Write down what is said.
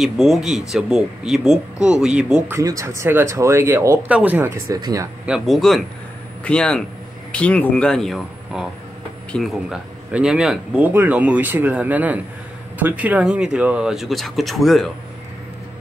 이 목이 있죠, 목. 이 목 근육 자체가 저에게 없다고 생각했어요. 그냥 목은 그냥 빈 공간이요. 빈 공간. 왜냐면 목을 너무 의식을 하면은 불필요한 힘이 들어가가지고 자꾸 조여요.